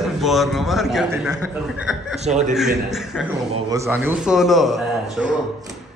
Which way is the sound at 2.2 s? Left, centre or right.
Right.